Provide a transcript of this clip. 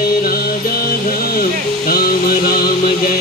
Raja Ram Ram Ram Jai.